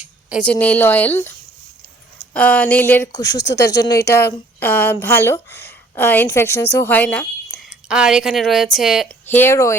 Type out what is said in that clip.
এই যে nail oil, নেইলের সুস্থতার জন্য এটা ভালো, ইনফেকশনসও হয় না। আর এখানে রয়েছে হেয়ার অয়েল।